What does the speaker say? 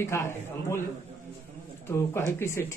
लिखा है, हम बोले तो कहे कि से।